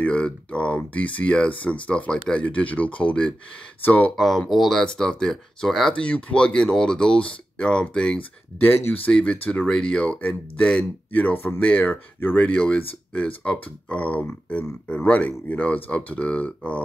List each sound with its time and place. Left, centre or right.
0.0 s speech: centre
4.2 s speech: centre
8.5 s speech: left